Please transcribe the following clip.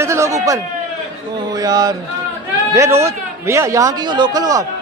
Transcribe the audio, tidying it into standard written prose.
लोग ऊपर। ओहो यार भैया, रोज भैया यहाँ की हो, लोकल हो आप?